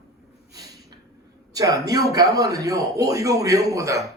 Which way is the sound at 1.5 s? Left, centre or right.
Centre.